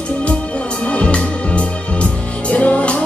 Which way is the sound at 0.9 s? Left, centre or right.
Left.